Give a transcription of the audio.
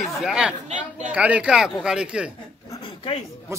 Kaleke ako kaleke.